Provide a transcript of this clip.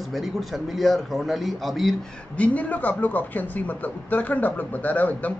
Very good Shanmiliya, Swarnali, Abir, जिन जिन लोग आप लोग ऑप्शन सी मतलब उत्तराखंड आप लोग बता रहे हो, एकदम।